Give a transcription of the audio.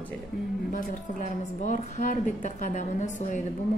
Деле. Ba'zi bir qizlarimiz bor, har bitta qadamini so'raydi. Bu.